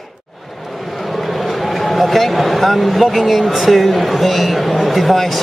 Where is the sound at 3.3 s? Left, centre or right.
Centre.